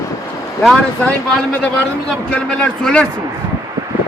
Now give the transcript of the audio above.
Yarın Sayın Valime de vardığımızda bu kelimeler söylersiniz.